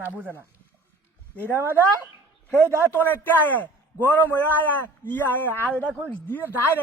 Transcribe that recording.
না, বুঝে না। এটার মধ্যে সেইটা তলেতে আয়, গরম হয়ে আয়, ই আয়, আর এটা কই দিয়ে ডাইরেক্ট।